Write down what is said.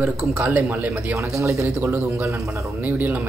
அனைவருக்கும் காலை மாலை மதிய வணக்கங்களை தெரிவித்துக் கொள்வது உங்கள் நண்பன் அருண். வீடியோவில் நம்ம